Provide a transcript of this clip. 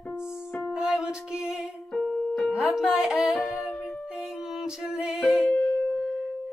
I would give up my everything to live.